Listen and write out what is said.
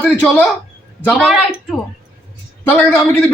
তাড়াতাড়ি চলো যাবা। দাঁড়াও একটু। তাহলে কিন্তু আমি কিন্তু।